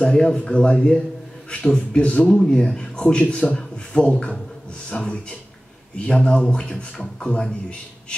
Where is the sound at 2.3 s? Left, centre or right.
Centre.